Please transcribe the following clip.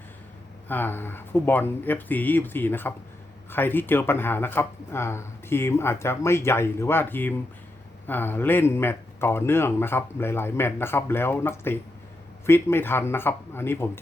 ฟุตบอล FC 24 นะครับ ใครที่เจอปัญหานะครับ ทีมอาจจะไม่ใหญ่หรือว่าทีม เล่นแมตช์ต่อเนื่องนะครับ หลาย ๆ แมตช์นะครับ แล้วนักเตะ ฟิตไม่ทันนะครับ อันนี้ผม